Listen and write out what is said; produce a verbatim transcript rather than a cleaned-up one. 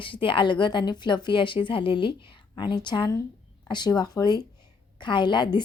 अशी ती अलगद आणि फ्लफी अशी झालेली आणि छान अशी वाफोळी खायला दिस.